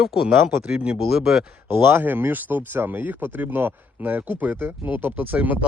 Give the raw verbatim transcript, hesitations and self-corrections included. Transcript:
Нам потрібні були би лаги між стовпцями. Їх потрібно е, купити. Ну, тобто цей метал.